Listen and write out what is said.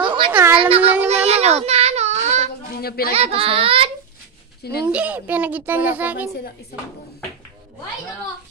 Oo nga, alam na ni mama ko. Hindi niya pinakita sa'yo. Hindi, pinakita niya sa akin. Sila isang buwan.